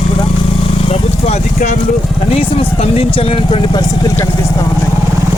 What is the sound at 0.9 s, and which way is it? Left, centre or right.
Speech, left.